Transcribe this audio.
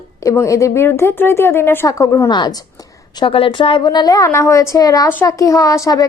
এবং এদের বিরুদ্ধে তৃতীয় দিনের সাক্ষ্য গ্রহণ আজ। সকালে ট্রাইব্যুনালে আনা হয়েছে রাজসাক্ষী হওয়া সাবেক